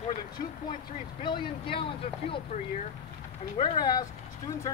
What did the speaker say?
More than 2.3 billion gallons of fuel per year, and whereas students are